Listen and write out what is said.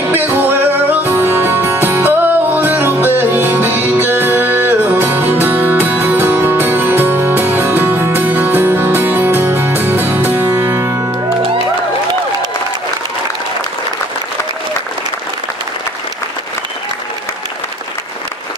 Big world, oh little baby girl.